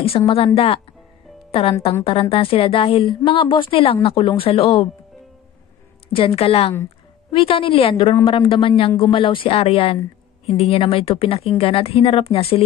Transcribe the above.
Isang matanda. Tarantang-taranta sila dahil mga boss nilang nakulong sa loob. "Diyan ka lang," wika ni Leandro nang maramdaman niyang gumalaw si Arian. Hindi niya naman ito pinakinggan at hinarap niya si